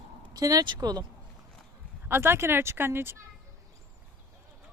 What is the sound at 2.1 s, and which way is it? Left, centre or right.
Speech, right.